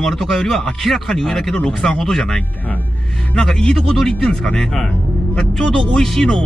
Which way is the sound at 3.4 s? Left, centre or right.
Centre.